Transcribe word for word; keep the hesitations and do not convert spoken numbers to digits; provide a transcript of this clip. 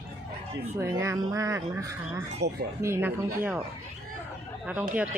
สวยงามมากนะคะ นี่นักท่องเที่ยว นักท่องเที่ยว